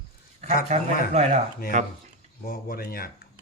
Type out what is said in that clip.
คัดสรรไปเรียบร้อยแล้ว แม่น ครับ บ่ได้ยาก